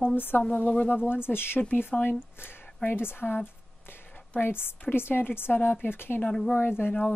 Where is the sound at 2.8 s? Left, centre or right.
Left.